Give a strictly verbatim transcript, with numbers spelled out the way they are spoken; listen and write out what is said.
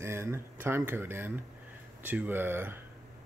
In, time code in, to uh,